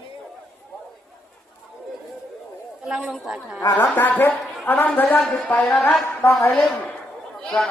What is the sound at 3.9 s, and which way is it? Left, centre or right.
Speech, left.